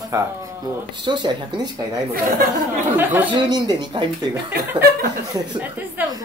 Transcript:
はい、もう視聴者は100人しかいないので、多分50人で2回見てる。私多分。